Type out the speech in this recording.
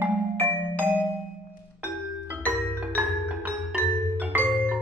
(no speech)